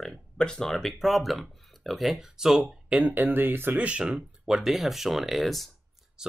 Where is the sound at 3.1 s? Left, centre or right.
Right.